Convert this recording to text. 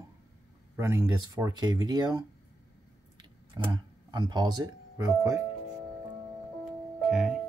Running this 4K video. Gonna unpause it real quick. Okay.